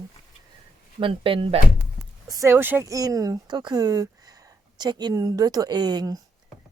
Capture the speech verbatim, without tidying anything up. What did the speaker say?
มันเป็นแบบ self check-in ก็คือเช็คอินด้วยตัวเอง